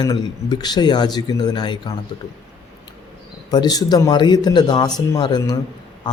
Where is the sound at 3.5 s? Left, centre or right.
Centre.